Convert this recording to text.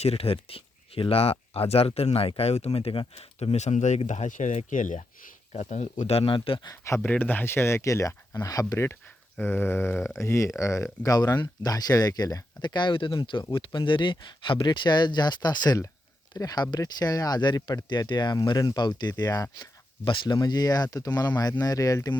ठरती. हिला आजार तर नाही. काय होतं माहिती आहे का, तुम्ही समजा एक 10 शेळ्या केल्या का, आता उदाहरणार्थ हायब्रेड 10 शेळ्या केल्या आणि हायब्रेड ही गावरान 10 शेळ्या केल्या. आता काय होतं तुमचं उत्पन्न जरी हायब्रेड शेळ्या जास्त असेल तरी हायब्रेड शेळ्या आजारी पडत्या, त्या मरण पावते, त्या बसलं म्हणजे आता तुम्हाला माहीत नाही रियालिटी.